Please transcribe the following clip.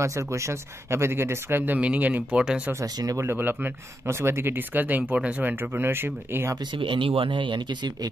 Answer questions यहाँ पे देखिए, describe the meaning and importance of sustainable development. उसके बाद देखिए, discuss the importance of entrepreneurship. यहाँ पे सिर्फ एनी वन है, यानी कि सिर्फ एक।